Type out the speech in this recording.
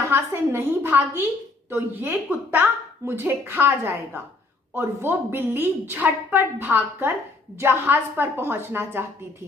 यहाँ से नहीं भागी तो ये कुत्ता मुझे खा जाएगा। और वो बिल्ली झटपट भागकर जहाज पर पहुंचना चाहती थी।